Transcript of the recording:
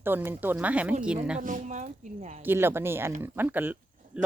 ต้นเป็นต้นมาให้มันกินนะ มันลงมามันกินหญ้า กินแล้วบัดนี้อันมันก็